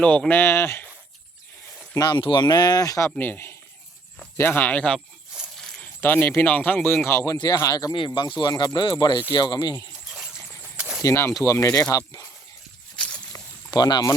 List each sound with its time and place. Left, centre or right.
0.0 s speech: centre; by 0.9 s left
2.0 s speech: left
3.2 s speech: left
5.5 s a sound: centre
6.0 s speech: left
6.9 s speech: left
7.7 s speech: left
7.9 s speech: left
9.7 s a sound: centre
11.0 s speech: left
13.3 s a sound: left
13.7 s speech: left